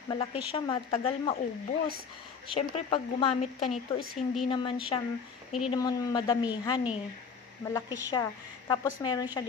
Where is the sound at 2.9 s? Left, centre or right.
Left.